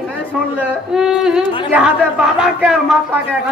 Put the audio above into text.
ନାଇଁ ଶୁନଲେ। ଇହାଦେ ବାବାକେ ଆର୍ ମାତାକେ।